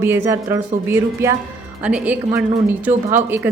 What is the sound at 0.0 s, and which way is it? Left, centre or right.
A woman's voice, centre.